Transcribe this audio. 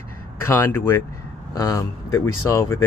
conduit that we saw over there.